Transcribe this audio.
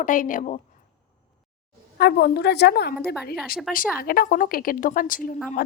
ওটাই নেব। আর বন্ধুরা জানো, আমাদের বাড়ির আশেপাশে আগে না কোনো কেকের দোকান ছিল না।